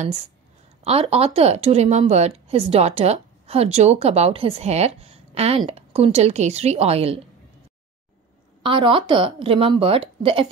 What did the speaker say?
Our author too remembered his daughter, her joke about his hair, and Kuntal Kesri oil. Our author remembered the